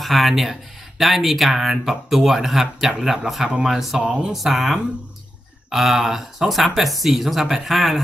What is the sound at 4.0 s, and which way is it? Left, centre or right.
Speech, centre.